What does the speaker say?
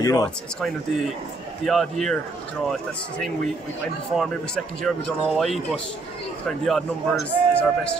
You know, it's kind of the odd year, you know, that's the thing, we kind of perform every second year, we don't know why, but kind of the odd number is our best.